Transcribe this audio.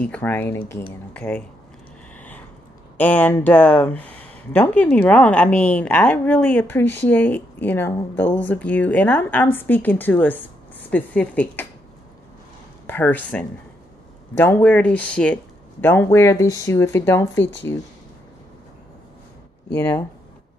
Crying again, okay? And don't get me wrong. I mean, I really appreciate, you know, those of you, and I'm speaking to a specific person. Don't wear this shit. Don't wear this shoe if it don't fit you. You know?